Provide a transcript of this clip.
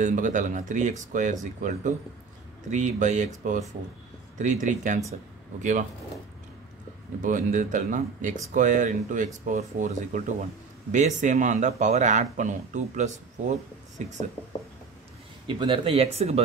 இந்த பக்கம் தள்ளுங்க. 3x square is equal to 3 by x power 4. 3 3 cancel. ஓகேவா? இப்போது இந்த இது தள்ளுனா x square into x power 4 is equal to 1. Base சேமாக இருந்தால் பவரை ஆட் பண்ணுவோம். 2 + 4 6. இப்போ இந்த இடத்துல எக்ஸுக்கு.